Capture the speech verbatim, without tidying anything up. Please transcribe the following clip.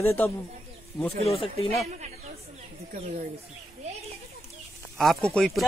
तब मुश्किल हो सकती है ना, दिक्कत हो जाएगी। आपको कोई।